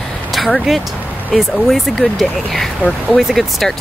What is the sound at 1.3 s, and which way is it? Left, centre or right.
Female singing, centre.